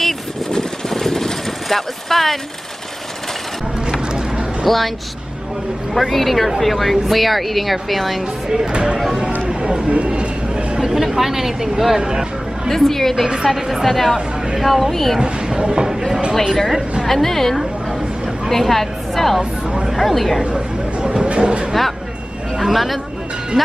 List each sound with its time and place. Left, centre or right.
0.0 s vehicle: centre
4.6 s a woman's voice: centre
5.9 s a woman's voice: centre
9.5 s a sound: centre
11.0 s speech: centre
12.0 s speech: right
12.6 s a woman's voice: centre
13.5 s a woman's voice: centre
15.1 s speech: right
16.5 s a woman's voice: centre
20.5 s chatter: right
22.6 s a woman's voice: centre